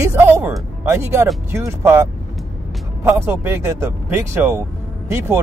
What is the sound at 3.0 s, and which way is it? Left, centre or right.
Speech, centre.